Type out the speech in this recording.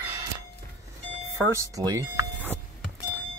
Firstly,